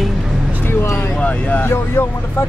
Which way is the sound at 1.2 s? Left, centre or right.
Left.